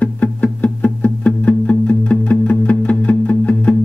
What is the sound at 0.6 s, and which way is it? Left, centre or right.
Music, left.